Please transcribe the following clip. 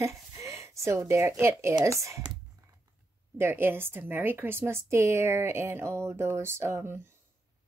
So there it is. There is the Merry Christmas there and all those.